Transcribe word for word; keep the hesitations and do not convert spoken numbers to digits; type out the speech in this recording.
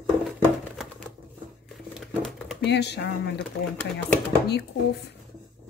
Mieszamy do połączenia składników.